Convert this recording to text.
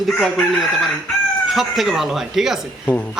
যদি ক্রয় করে নিয়ে যেতে পারেন সব থেকে ভালো হয়, ঠিক আছে?